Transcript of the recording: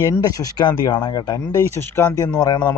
എന്റെ ശുഷ്കാന്തി കാണാൻ കേട്ടോ. എന്റെ ഈ ശുഷ്കാന്തി എന്ന് പറയുന്നത്.